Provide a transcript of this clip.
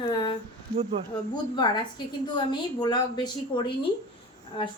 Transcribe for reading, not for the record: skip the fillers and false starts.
বুধবার। বুধবার। আজকে কিন্তু আমি ব্লগ বেশি করিনি।